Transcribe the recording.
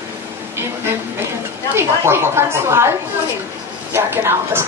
In den Kannst du halten? Ja, genau. Das.